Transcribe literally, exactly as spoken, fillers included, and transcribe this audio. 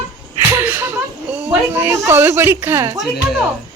কবে পরীক্ষা? পরীক্ষা তো।